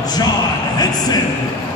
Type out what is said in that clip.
John Henson.